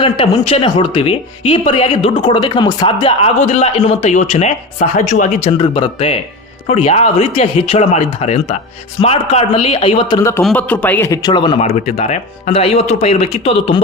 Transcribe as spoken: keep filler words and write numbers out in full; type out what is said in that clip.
ಗಂಟೆ ಮುಂಚೆನೆ ಹೊರಡ್ತೀವಿ, ಈ ಪರಿಯಾಗಿ ದುಡ್ಡು ಕೊಡೋದಕ್ಕೆ ನಮಗೆ ಸಾಧ್ಯ ಆಗೋದಿಲ್ಲ ಎನ್ನುವಂಥ ಯೋಚನೆ ಸಹಜವಾಗಿ ಜನರಿಗೆ ಬರುತ್ತೆ. ನೋಡಿ, ಯಾವ ರೀತಿಯಾಗಿ ಹೆಚ್ಚಳ ಮಾಡಿದ್ದಾರೆ ಅಂತ. ಸ್ಮಾರ್ಟ್ ಕಾರ್ಡ್ನಲ್ಲಿ ಐವತ್ತರಿಂದ ತೊಂಬತ್ತು ರೂಪಾಯಿಗೆ ಹೆಚ್ಚಳವನ್ನು ಮಾಡಿಬಿಟ್ಟಿದ್ದಾರೆ. ಅಂದ್ರೆ ಐವತ್ತು ರೂಪಾಯಿ ಇರಬೇಕಿತ್ತು, ಅದು.